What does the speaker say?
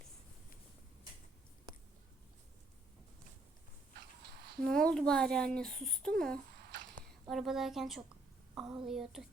Ne oldu bari anne, sustu mu? Arabadayken çok ağlıyordu.